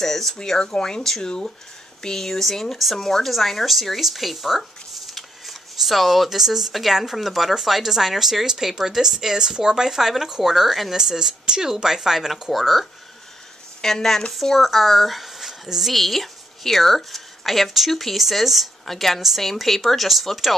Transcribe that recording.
We are going to be using some more Designer Series paper. So this is again from the Butterfly Designer Series paper. This is 4 by 5 1/4, and this is 2 by 5 1/4. And then for our Z here, I have two pieces. Again, same paper, just flipped over.